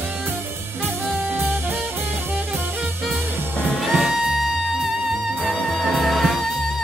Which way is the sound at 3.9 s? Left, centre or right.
Centre.